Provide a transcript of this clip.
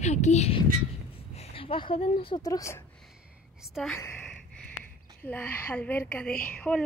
Aquí, abajo de nosotros, está la alberca de Hola.